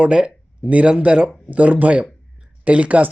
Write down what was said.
നിരന്തരം നിർഭയം ടെലികാസ്റ്റ്.